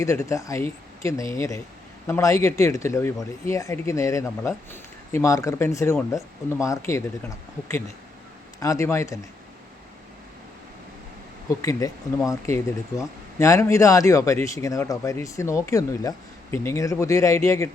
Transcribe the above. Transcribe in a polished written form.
ചെയ്തെടുത്ത ഐക്ക് നേരെ നമ്മൾ ഐ കെട്ടിയെടുത്തല്ലോ ഈ പോലെ, ഈ ഐക്ക് നേരെ നമ്മൾ ഈ മാർക്കർ പെൻസിൽ കൊണ്ട് ഒന്ന് മാർക്ക് ചെയ്തെടുക്കണം. ഹുക്കിന്റെ ആദ്യമായി തന്നെ ഹുക്കിന്റെ ഒന്ന് മാർക്ക് ചെയ്തെടുക്കുക. ഞാനും ഇത് ആദ്യമാണ് പരീക്ഷിക്കുന്നത് കേട്ടോ, പരീക്ഷിച്ച് നോക്കിയൊന്നുമില്ല. പിന്നെ ഇങ്ങനൊരു പുതിയൊരു ഐഡിയ കിട്ടി.